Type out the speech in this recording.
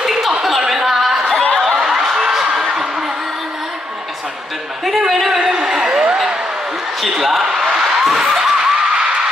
TikTok ตลอดเวลา ไอ้สอนเต้นไหม ไม่ได้ไม่ได้ไม่ได้ไม่ได้ คิดละ